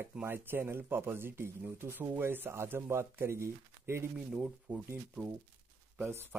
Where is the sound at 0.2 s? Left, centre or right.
Right.